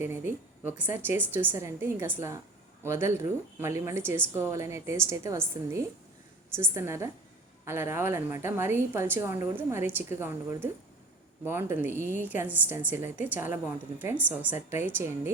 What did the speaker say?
అనేది ఒకసారి చేసి చూసారంటే ఇంక అసలు వదలరు, మళ్ళీ మళ్ళీ చేసుకోవాలనే టేస్ట్ అయితే వస్తుంది. చూస్తున్నారా, అలా రావాలన్నమాట. మరీ పలుచగా ఉండకూడదు, మరీ చిక్కగా ఉండకూడదు. బాగుంటుంది ఈ కన్సిస్టెన్సీలో అయితే చాలా బాగుంటుంది ఫ్రెండ్స్. ఒకసారి ట్రై చేయండి.